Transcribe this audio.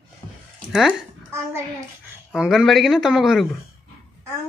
ହାଁ, ଅଙ୍ଗନବାଡ଼ି କି ନା ତମ ଘରକୁ?